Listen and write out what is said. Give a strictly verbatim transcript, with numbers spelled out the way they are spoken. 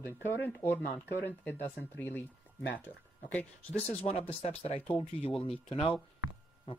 Current or non-current, it doesn't really matter. Okay, so this is one of the steps that I told you you will need to know.